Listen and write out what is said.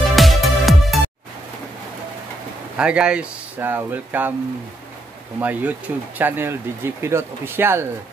Hi guys, welcome to my YouTube channel, DJ Pidot Official.